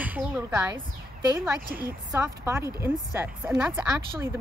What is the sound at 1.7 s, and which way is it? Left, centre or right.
Speech, right.